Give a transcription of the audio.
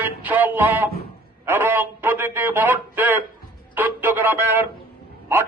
ইনশাআল্লাহ। এবং প্রতিটি মুহূর্তে চৌদ্দগ্রামের।